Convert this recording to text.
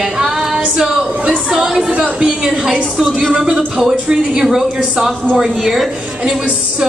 So this song is about being in high school. Do you remember the poetry that you wrote your sophomore year? And it was so